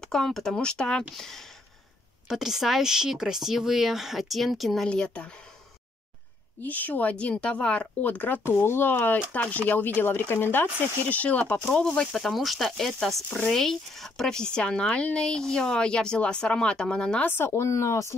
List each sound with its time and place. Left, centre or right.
0.0 s speech: centre
4.8 s speech: centre
6.6 s speech: left
17.2 s speech: left